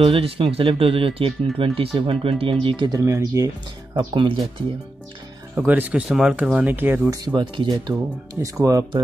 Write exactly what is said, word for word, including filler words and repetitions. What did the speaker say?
Doses इसकी मुख्तलिफ doses होती है, ट्वेंटी से one twenty M G के दरमियान ये आपको मिल जाती है। अगर इसको इस्तेमाल करवाने के रूट्स की बात की जाए तो इसको आप।